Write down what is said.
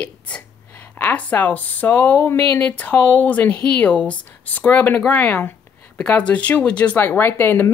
I saw so many toes and heels scrubbing the ground because the shoe was just like right there in the